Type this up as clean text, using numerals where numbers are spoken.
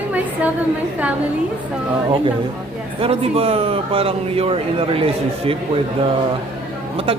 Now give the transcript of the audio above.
Myself and my family. So, yun Ah, okay. lang po. Yes. Pero di ba parang you're in a relationship with matagal